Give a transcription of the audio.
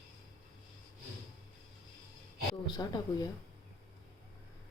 डोसा टाकूया.